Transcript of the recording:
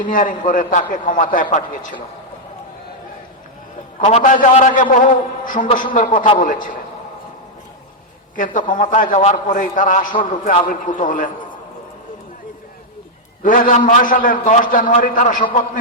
Engineering করে তাকে ক্ষমতায় পাঠিয়েছিল। ক্ষমতায় যাওয়ার আগে বহু সুন্দর সুন্দর কথা বলেছিলেন, কিন্তু ক্ষমতায় যাওয়ার পরেই তারা আসল রূপে আবির্ভূত হলেন। 2009 সালের 10 জানুয়ারি তারা শপথ।